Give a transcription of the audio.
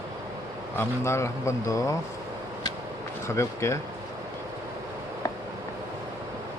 앞날 한 번 더 가볍게.